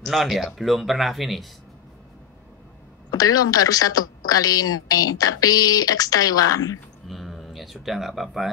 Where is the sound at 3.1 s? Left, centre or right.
Left.